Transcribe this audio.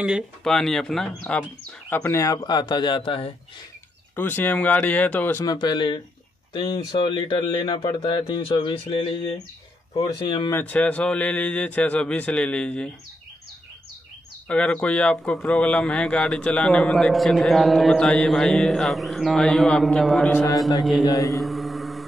पानी अपना आप अपने आप आता जाता है। 2 CM गाड़ी है तो उसमें पहले 300 लीटर लेना पड़ता है, 320 ले लीजिए। 4 CM में 600 ले लीजिए, 620 ले लीजिए। अगर कोई आपको प्रॉब्लम है, गाड़ी चलाने में दिक्कत है तो बताइए भाई, आप भाइयों आपकी पूरी सहायता की जाएगी।